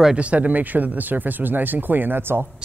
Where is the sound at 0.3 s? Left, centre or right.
Right.